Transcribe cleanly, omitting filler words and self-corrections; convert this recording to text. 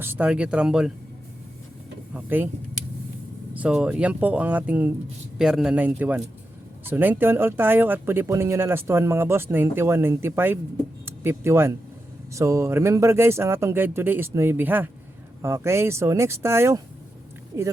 Target rumble. Okay. So, yan po ang ating pair na 91. So, 91 all tayo at pwede po ninyo na lastuhan, mga boss, 91, 95, 51. So, remember guys, ang atong guide today is 9 ha. Okay, so next tayo. Ito.